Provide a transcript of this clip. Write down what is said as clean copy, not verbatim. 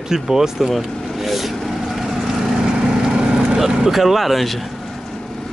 Que bosta, mano. Eu quero laranja.